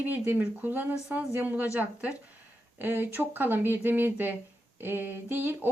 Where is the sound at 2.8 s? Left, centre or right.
Right.